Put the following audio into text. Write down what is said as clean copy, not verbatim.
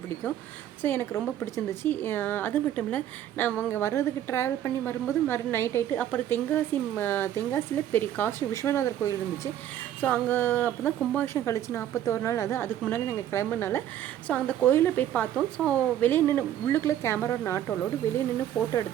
பிடிக்கும். ஸோ எனக்கு ரொம்ப பிடிச்சிருந்துச்சு. அது மட்டும் இல்லை, நான் அங்கே வர்றதுக்கு ட்ராவல் பண்ணி வரும்போது மறு நைட் ஆகிட்டு அப்புறம் தென்காசியில் பெரிய காசி விஸ்வநாதர் கோயில் இருந்துச்சு. ஸோ அங்கே அப்போ தான் கும்பாபிஷேகம் கழிச்சு 41 நாள் அதுக்கு முன்னால் நாங்கள் கிளம்புனால ஸோ அந்த கோயிலை போய் பார்த்தோம். ஸோ வெளியே நின்று உள்ளுக்குள்ளே camera not allowed, வெளியே நின்று ஃபோட்டோ எடுத்து.